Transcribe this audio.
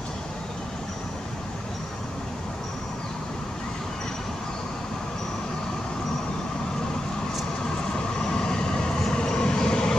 (no speech)